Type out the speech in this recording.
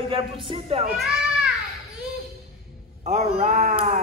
You gotta put seatbelt. All right.